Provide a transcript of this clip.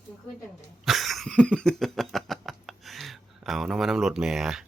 มันขึ้นจังได เอาน้องมานำรถแหม่